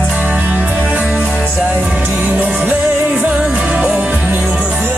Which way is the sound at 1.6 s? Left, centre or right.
Right.